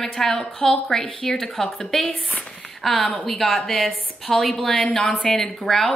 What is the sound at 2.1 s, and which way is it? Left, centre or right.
Speech, left.